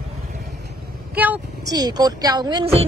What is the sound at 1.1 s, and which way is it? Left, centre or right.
A woman's voice, centre.